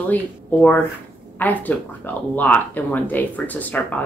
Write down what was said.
Or I have to work a lot in one day for it to start bothering.